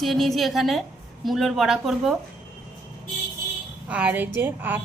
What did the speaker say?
নিয়েছি এখানে মূলোর বড়া করব। আর এই যে।